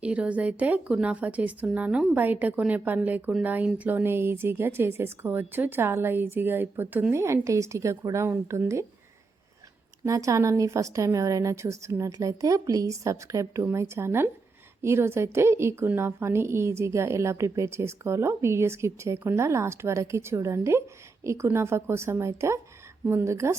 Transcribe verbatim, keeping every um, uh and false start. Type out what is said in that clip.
ఈరోజైతే కునాఫా చేస్తున్నాను. బయట కొనే పని లేకుండా ఇంట్లోనే ఈజీగా చేసేసుకోవచ్చు. చాలా ఈజీగా అయిపోతుంది అండ్ టేస్టీగా కూడా ఉంటుంది. నా ఛానల్ని ఫస్ట్ టైం ఎవరైనా చూస్తున్నట్లయితే please subscribe to my channel. ఈరోజైతే ఈ కునాఫాని ఈజీగా ఎలా ప్రిపేర్ చేసుకోవాలో వీడియో స్కిప్ చేయకుండా లాస్ట్ వరకు చూడండి. ఈ కునాఫా కోసం అయితే ముందుగా